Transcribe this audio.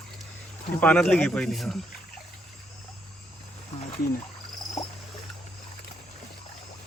ती पानातली घे पहिली. हा. हा, तीन आहे.